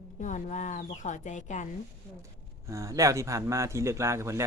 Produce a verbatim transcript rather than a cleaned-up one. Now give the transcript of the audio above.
ຍ້ອນວ່າບໍ່ເຂົ້າໃຈກັນ. อ่า แล้วที่ผ่านมาที่เลิกรากับเพิ่นแล้ว